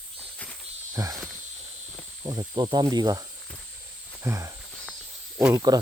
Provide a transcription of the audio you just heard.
오늘 또 단비가 올 거라.